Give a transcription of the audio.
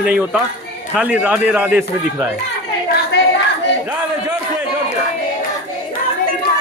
नहीं होता, खाली राधे राधे इसमें दिख रहा है। राधे जोर से जोर से।